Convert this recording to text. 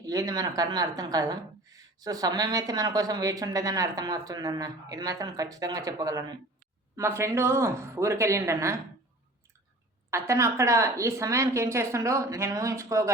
ఏంది మన కర్మ అర్థం కాదు. సో సమయం అయితే మన కోసం వేచి ఉండదని అర్థమవుతుందన్న, ఇది మాత్రం ఖచ్చితంగా చెప్పగలను. మా ఫ్రెండు ఊరికి వెళ్ళిండన్న. అతను అక్కడ ఈ సమయానికి ఏం చేస్తుండో నేను ఊహించుకోగలను.